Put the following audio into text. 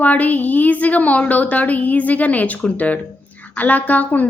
వాడు ఈజీగా మౌల్డ్ అవుతాడు, ఈజీగా నేర్చుకుంటాడు. అలా కాకుండా.